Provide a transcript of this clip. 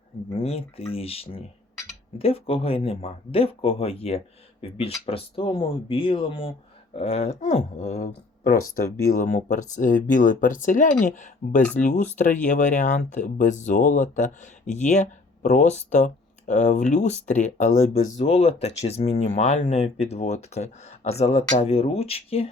Дні, тижні. Де в кого й нема, де в кого є в більш простому, в білому, ну, просто в білій порцеляні, без люстра є варіант, без золота, є просто в люстрі, але без золота чи з мінімальною підводкою. А золотаві ручки.